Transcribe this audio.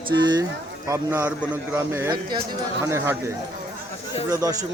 পাবনার বনগ্রামের ধানের হাটে। সুপ্রিয় দর্শক।